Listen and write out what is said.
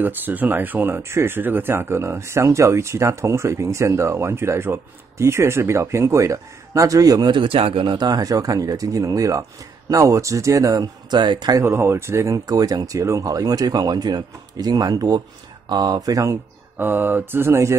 这个尺寸来说呢，确实这个价格呢，相较于其他同水平线的玩具来说，的确是比较偏贵的。那至于有没有这个价格呢？当然还是要看你的经济能力了。那我直接呢，在开头的话，我直接跟各位讲结论好了，因为这一款玩具呢，已经蛮多非常资深的一些。